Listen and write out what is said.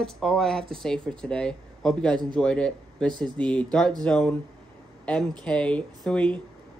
That's all I have to say for today. Hope you guys enjoyed it. This is the Dart Zone MK3.